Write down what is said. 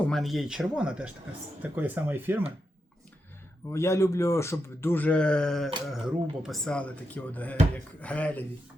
У мене є і червона теж така, з такої самої фірми. Я люблю, щоб дуже грубо писали, такі от, як гелеві.